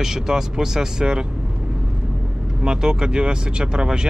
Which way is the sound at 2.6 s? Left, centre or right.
Centre.